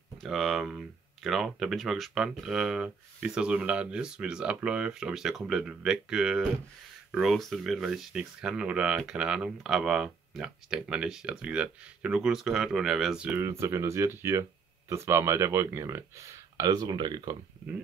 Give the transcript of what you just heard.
Genau, da bin ich mal gespannt, wie es da so im Laden ist, wie das abläuft, ob ich da komplett weggeroastet werde, weil ich nichts kann oder keine Ahnung. Aber ja, ich denke mal nicht. Also wie gesagt, ich habe nur Gutes gehört und ja, wer sich übrigens dafür interessiert, hier, das war mal der Wolkenhimmel. Alles runtergekommen.